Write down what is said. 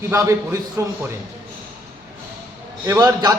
কীভাবে পরিশ্রম করেন। এবার।